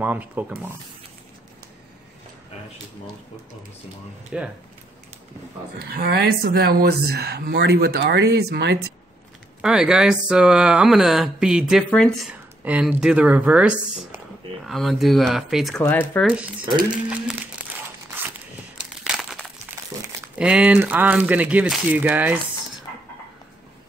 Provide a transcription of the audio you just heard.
Mom's Pokemon. Ash's mom's Pokemon. Yeah. Alright, so that was Marty with the Arties. Alright, guys, so I'm gonna be different and do the reverse. Okay. I'm gonna do Fates Collide first. And I'm gonna give it to you guys.